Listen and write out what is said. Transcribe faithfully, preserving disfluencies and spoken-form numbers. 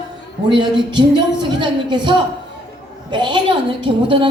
우리 여기 김정숙 회장님께서 매년 이렇게 묻어난.